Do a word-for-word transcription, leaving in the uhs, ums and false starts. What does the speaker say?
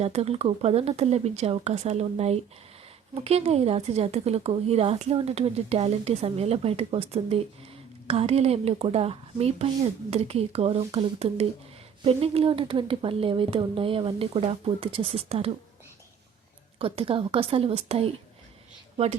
జాతకులకు పదోన్నతులు లభించే అవకాశాలు ఉన్నాయి. ముఖ్యంగా ఈ రాశి జాతకులకు ఈ రాశిలో ఉన్నటువంటి టాలెంట్ ఈ సమయంలో బయటకు వస్తుంది. కార్యాలయంలో కూడా మీపై అందరికీ గౌరవం కలుగుతుంది. పెండింగ్లో ఉన్నటువంటి పనులు ఏవైతే ఉన్నాయో అవన్నీ కూడా పూర్తి చేసిస్తారు. కొత్తగా అవకాశాలు వస్తాయి. వాటి.